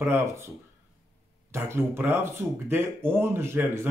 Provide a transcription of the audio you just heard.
pravcu. Dakle, u pravcu gde on želi.